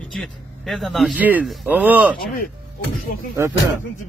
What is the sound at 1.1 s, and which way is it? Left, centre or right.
Speech, right.